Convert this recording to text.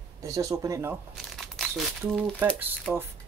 Let's just open it now. So two packs of